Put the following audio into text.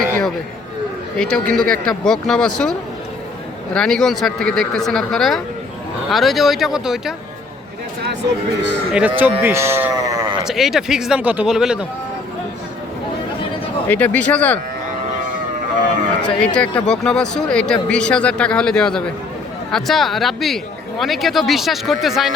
বিক্রি হবে। এইটাও কিন্তু একটা বকনা বাছুর, রানীগঞ্জ হাট থেকে দেখতেছেন আপনারা। আর ওই যে ওইটা কত? ওইটা এটা 24। আচ্ছা, এইটা ফিক্স দাম কত বলে বলে দাও। এইটা 20,000। আচ্ছা, এইটা একটা বকনা বাছুর, এইটা 20,000 টাকা হলে দেওয়া যাবে। আচ্ছা রাব্বি, অনেকে তো বিশ্বাস করতে চায় না।